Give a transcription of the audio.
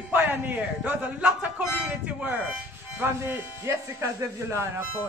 Pioneer does a lot of community work from the Jessica Zebulana.